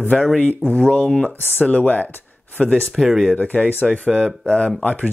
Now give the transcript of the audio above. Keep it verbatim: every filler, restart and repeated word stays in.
Very wrong silhouette for this period, okay? So for, um, I presume